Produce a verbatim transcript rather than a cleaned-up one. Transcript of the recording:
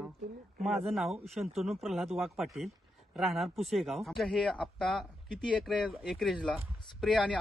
माझं नाव शंतनू प्रल्हाद वाघ पाटील, राहणार पुसेगाव. आमच्या हे आता किती एकरे एकरेजला स्प्रे आणि